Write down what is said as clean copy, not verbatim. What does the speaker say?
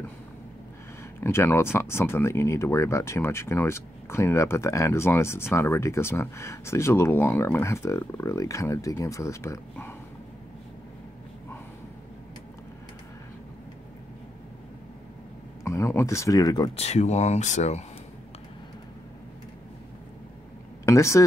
In general, it's not something that you need to worry about too much. You can always clean it up at the end as long as it's not a ridiculous amount. So these are a little longer. I'm going to have to really kind of dig in for this, but I don't want this video to go too long, so. And this